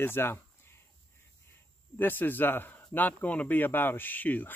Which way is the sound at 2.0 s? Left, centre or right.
Left.